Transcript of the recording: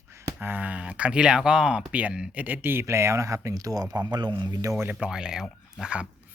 ครั้งที่แล้วก็เปลี่ยน SSD ไปแล้วนะครับหนึ่งตัวพร้อมกับลง Windows ไว้เรียบร้อยแล้วนะครับ